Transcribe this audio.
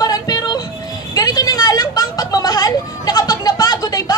Pero ganito na nga lang ba ang pagmamahal na kapag napagod ay